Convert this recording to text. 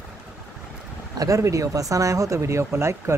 अगर वीडियो पसंद आए हो तो वीडियो को लाइक कर।